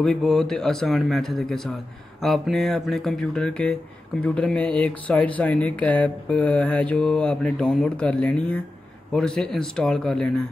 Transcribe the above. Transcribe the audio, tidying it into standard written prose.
वो भी बहुत आसान मेथड के साथ। आपने अपने कंप्यूटर में एक साइटसॉनिक ऐप है जो आपने डाउनलोड कर लेनी है और उसे इंस्टॉल कर लेना है।